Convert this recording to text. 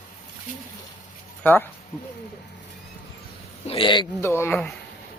Ha? Ekdom.